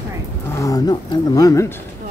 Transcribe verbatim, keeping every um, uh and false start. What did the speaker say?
Uh, not at the moment.